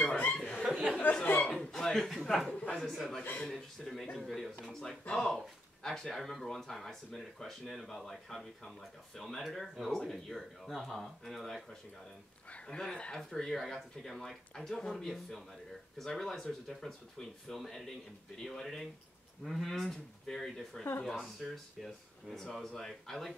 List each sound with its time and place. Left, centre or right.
0.3 s chuckle: centre
0.6 s chuckle: centre
1.1 s chuckle: left
1.5 s chuckle: centre
2.3 s speech: centre
2.9 s speech: centre
12.6 s speech: centre